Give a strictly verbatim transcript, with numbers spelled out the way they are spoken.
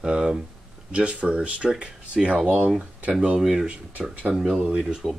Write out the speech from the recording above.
Um, just for strict, see how long ten millimeters, ten milliliters will